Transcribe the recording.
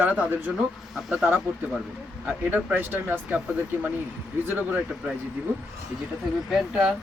তাদের জন্য আপনারা তারা পড়তে পারবেন। আর এটার প্রাইসটা আমি আজকে আপনাদেরকে মানে রিজনেবল একটা প্রাইসে দিব। এই যেটা থাকবে প্যান্টটা।